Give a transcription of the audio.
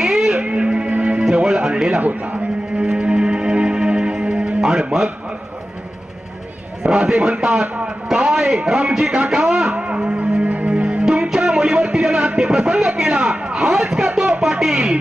जवळ आणलेला होता. आणि मग राजे म्हणतात, काय रामजी काका, तुमच्या मुलीवरती ज्यानं प्रसंग केला हाच का तो पाटील?